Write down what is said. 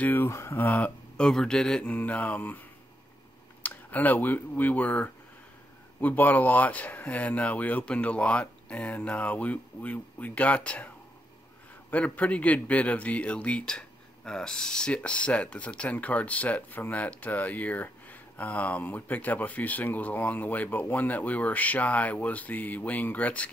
Do overdid it, and I don't know. We bought a lot, and we opened a lot, and we had a pretty good bit of the Elite set. That's a 10-card set from that year. We picked up a few singles along the way, but one that we were shy was the Wayne Gretzky.